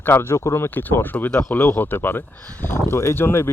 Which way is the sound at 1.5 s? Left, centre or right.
Left.